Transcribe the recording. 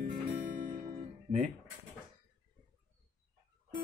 මේ.